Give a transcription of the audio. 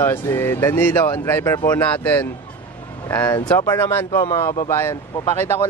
Si Danilo, ang driver po natin. Yan. So far naman po mga kababayan, pakita ko.